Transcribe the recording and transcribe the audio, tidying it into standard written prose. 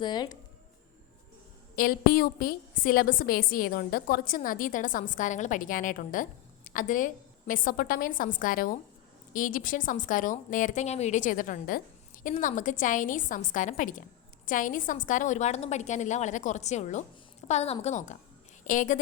World LP UP syllabus base ചെയ്തുകൊണ്ട് കുറച്ച് നദീതട സംസ്കാരങ്ങൾ പഠിക്കാനായിട്ടുണ്ട്. അതിൽ മെസ്സൊപ്പൊട്ടേമിയൻ സംസ്കാരവും ഈജിപ്ഷ്യൻ സംസ്കാരവും നേരത്തെ ഞാൻ വീഡിയോ ചെയ്തിട്ടുണ്ട്. ഇന്ന് നമുക്ക് ചൈനീസ് സംസ്കാരം പഠിക്കാം. ചൈനീസ് സംസ്കാരം ഒരുപാടൊന്നും പഠിക്കാനില്ല, വളരെ കുറച്ചേ ഉള്ളൂ. അപ്പോൾ അത് നമുക്ക് നോക്കാം. ഏകദേശം.